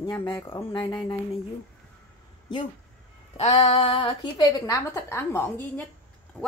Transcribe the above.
Nhà mẹ của ông này này này này you. You. À, khi về Việt Nam nó thích ăn món gì nhất?